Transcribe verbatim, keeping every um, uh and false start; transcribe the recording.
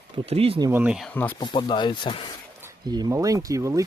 Тут різні вони у нас попадаються. Є і маленькі, і великі.